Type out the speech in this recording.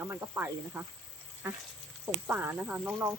มันก็ไปนะคะ อ่ะสงสารนะคะ น้องๆ